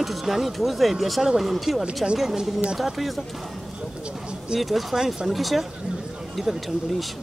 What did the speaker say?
Nani tuuze biashara kwenye mpira, tuchangie 200 300 hizo ili tuweze kufanikisha lipe vitambulisho.